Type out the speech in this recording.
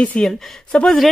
Suppose.